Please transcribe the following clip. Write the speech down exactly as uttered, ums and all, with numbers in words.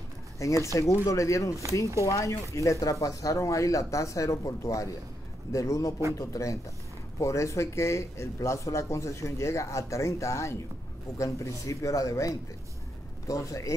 En el segundo le dieron cinco años y le traspasaron ahí la tasa aeroportuaria del uno punto treinta. Por eso es que el plazo de la concesión llega a treinta años, porque en principio era de veinte. Entonces,